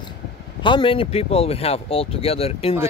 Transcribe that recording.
How many people we have all together in the